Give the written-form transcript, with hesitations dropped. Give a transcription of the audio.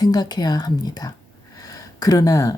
생각해야 합니다. 그러나